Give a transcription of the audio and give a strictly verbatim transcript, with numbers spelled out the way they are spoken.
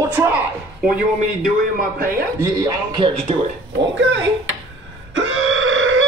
Well, try. Well, you want me to do it in my pants? Yeah, I don't care. Just do it. Okay.